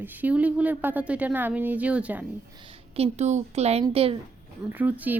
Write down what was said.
শিউলি ফুলের পাতা তো এটা না, আমি নিজেও জানি, কিন্তু ক্লায়েন্টদের রুচি।